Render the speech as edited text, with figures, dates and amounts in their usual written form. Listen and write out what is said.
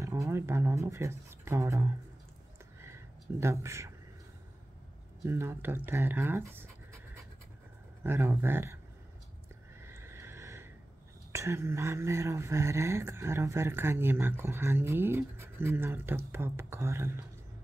Oj, balonów jest sporo. Dobrze. No to teraz rower. Czy mamy rowerek? A rowerka nie ma, kochani. No to popcorn.